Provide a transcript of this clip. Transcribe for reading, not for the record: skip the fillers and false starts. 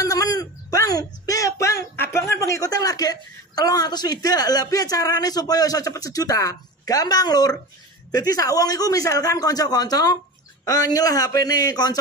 Teman-teman, Bang, piye Bang? Abang kan pengikutnya lagi 360. Lah piye carane supaya iso cepet sejuta? Gampang, Lur. Jadi sak wong iku misalkan kanca-kanca nyeleh HP-ne kanca.